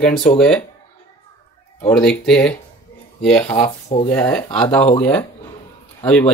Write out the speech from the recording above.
Seconds हो गए और देखते हैं ये हाफ हो गया है, आधा हो गया है। अभी।